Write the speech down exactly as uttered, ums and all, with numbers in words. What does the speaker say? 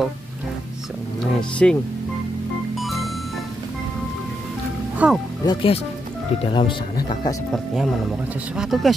So amazing. Wow, lihat guys, di dalam sana kakak sepertinya menemukan sesuatu guys.